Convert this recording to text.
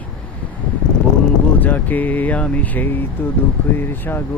বলবো যাকে আমি সেই তো দুঃখের সাগর।